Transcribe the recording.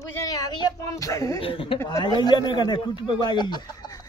आ गई है पंप। आ गई है, नहीं करने कुछ पे आ गई है।